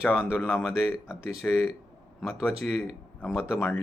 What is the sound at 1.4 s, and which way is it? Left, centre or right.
Speech, centre.